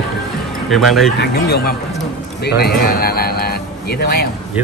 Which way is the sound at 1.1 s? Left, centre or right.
Left.